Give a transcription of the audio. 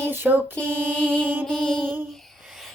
সখিনী।